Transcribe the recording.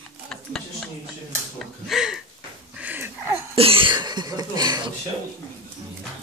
Pociesznie i przyjemnie słodka. Zaplątał się? Nie.